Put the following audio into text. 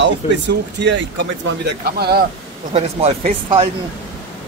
Auch besucht hier. Ich komme jetzt mal mit der Kamera, dass wir das mal festhalten.